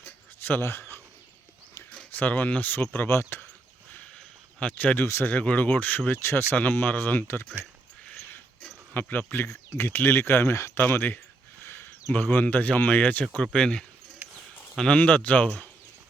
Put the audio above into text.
चला, सर्वांना सुप्रभात. आजच्या दिवसाच्या गोडगोड शुभेच्छा सानप महाराजांतर्फे. आपली आपली घेतलेली कामे हातामध्ये भगवंताच्या मैयाच्या कृपेने आनंदात जावं.